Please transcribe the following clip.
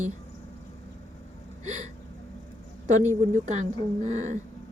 ตอนนี้วุ้นอยู่กลางทุ่งนา